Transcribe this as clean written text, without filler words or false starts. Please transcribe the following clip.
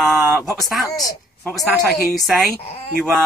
What was that? What was that I hear you say? You